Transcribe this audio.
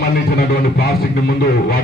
సంబంధించినటువంటి ప్లాస్టిక్ ని ముందు.